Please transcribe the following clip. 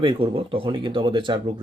বের করব তখনই কিন্তু আমাদের চার প্রকৃতি।